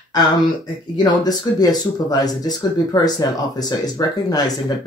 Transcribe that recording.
You know, this could be a supervisor, this could be personnel officer, is recognizing that.